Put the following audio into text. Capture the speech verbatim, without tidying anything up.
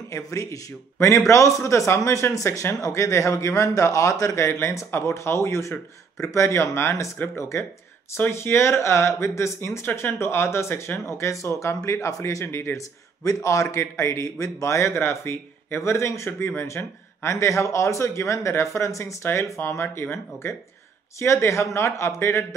Every issue. When you browse through the submission section, okay, they have given the author guidelines about how you should prepare your manuscript. Okay, so here uh, with this instruction to author section, okay, so complete affiliation details with ORCID I D, with biography, everything should be mentioned. And they have also given the referencing style, format even. Okay, here they have not updated